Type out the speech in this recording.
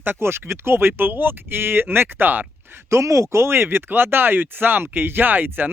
Також квітковий пилок і нектар. Тому, коли відкладають самки яйця.